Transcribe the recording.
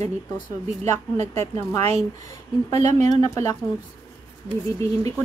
Ganito. So, bigla akong nag-type na mine. Yun pala, meron na pala akong DVD. Hindi ko